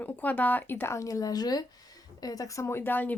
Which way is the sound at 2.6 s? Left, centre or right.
Left.